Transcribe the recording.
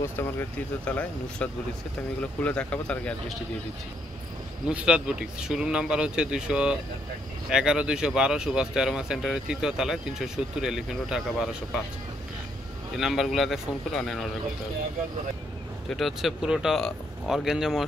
বস্তা মার্কেট তৃতীয় তলায় নুসরাত বুটিক্সে। তো আমি এগুলো খুলে দেখাবো, তার আগে অ্যাড্রেসটি দিয়ে দিচ্ছি। নুসরাত boutiques showroom number হচ্ছে 211 212, সুভাষ তেরোমা সেন্টারের তৃতীয় তলায়, 370 এলিফেন্ট রোড, ঢাকা 1205। এই নাম্বারগুলোতে ফোন করে অনলাইন অর্ডার করতে হবে। তো এটা হচ্ছে পুরোটা অর্গেঞ্জা।